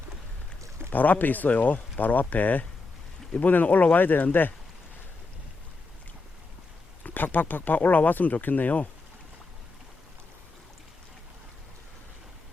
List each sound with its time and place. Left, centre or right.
0.9 s speech: left
7.0 s speech: left